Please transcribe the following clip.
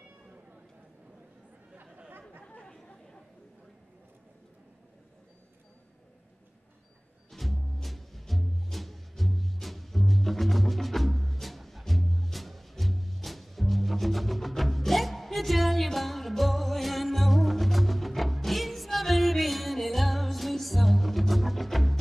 Let me tell you about a boy I know. He's my baby and he loves me so.